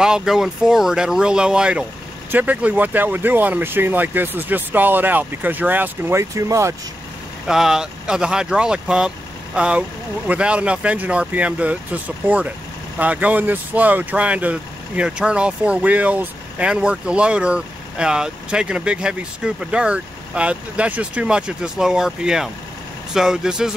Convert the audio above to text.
While going forward at a real low idle. Typically what that would do on a machine like this is just stall it out because you're asking way too much of the hydraulic pump without enough engine RPM to support it. Going this slow, trying to turn all four wheels and work the loader, taking a big heavy scoop of dirt, that's just too much at this low RPM. So this is